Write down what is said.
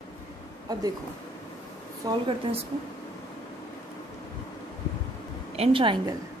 अब देखो, सॉल्व करते हैं इसको। In triangle.